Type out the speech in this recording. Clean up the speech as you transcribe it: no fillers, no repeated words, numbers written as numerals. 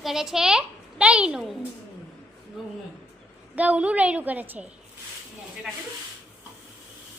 કરે છે દહીંનું, ઘઉંનું દહીંનું કરે છે. નાખી દઉં.